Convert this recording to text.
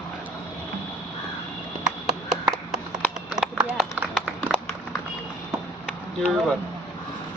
7 ரூபாய்.